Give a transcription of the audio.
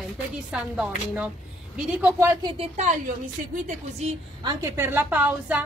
Di San Domino. Vi dico qualche dettaglio, mi seguite così anche per la pausa.